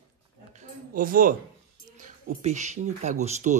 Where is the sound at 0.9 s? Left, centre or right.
Right.